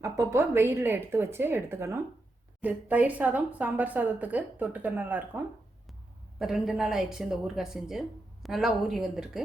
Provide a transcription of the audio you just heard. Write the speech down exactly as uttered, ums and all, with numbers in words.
அப்பப்போ வெயிலில் எடுத்து வச்சு எடுத்துக்கணும். இது தயிர் சாதம், சாம்பார் சாதத்துக்கு தொட்டுக்க நல்லாயிருக்கும். இப்போ ரெண்டு நாள் ஆயிடுச்சு இந்த ஊறுகாய் செஞ்சு, நல்லா ஊறி வந்திருக்கு.